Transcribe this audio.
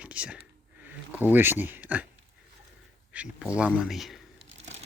Якийсь колишній, ще й поламаний.